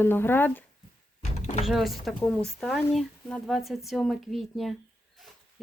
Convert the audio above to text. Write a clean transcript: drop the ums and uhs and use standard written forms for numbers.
Виноград вже ось в такому стані на 27 квітня.